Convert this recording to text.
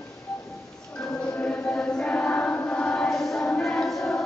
Over the ground lies a mantle.